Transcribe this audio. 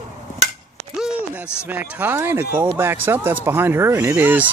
Ooh, that's smacked high. Nicole backs up. That's behind her, and it is